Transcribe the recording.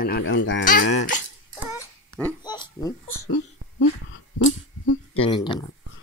អត់អូនកា ចឹងចឹង។